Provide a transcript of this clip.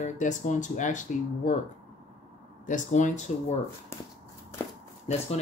That's going to actually work. That's going to work. That's going